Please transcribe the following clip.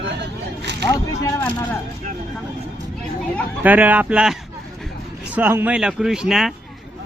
तर आपला सॉंग महिला कृष्णा.